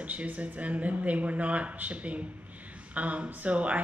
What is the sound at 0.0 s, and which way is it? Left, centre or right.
Speech, right.